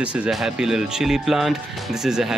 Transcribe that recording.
This is a happy little chili plant. This is a happy